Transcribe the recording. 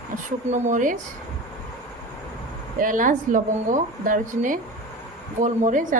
শুকনো মরিচ, এলাচ, লবঙ্গ, দারুচিনি, গোলমরিচ।